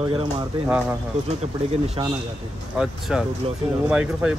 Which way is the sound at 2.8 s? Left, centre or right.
Centre.